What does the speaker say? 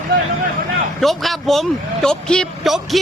จบครับผม จบคลิป จบคลิป